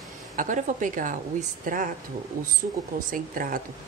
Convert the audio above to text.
Agora eu vou pegar o extrato, o suco concentrado.